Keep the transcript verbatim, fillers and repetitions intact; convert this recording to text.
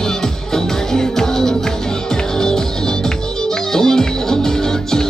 তোমারে বউ বানাইতাম। তোমার।